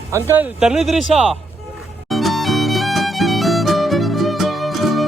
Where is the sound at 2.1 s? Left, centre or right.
Centre.